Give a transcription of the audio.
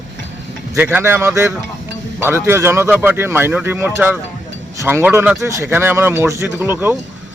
যেখানে আমাদের ভারতীয় জনতা পার্টির মাইনরিটি মোর্চার সংগঠন আছে, সেখানে আমরা মসজিদগুলোকেও